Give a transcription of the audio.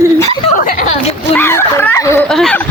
Gipunit.